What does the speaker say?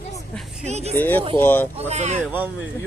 Тихо. Пацани, вам.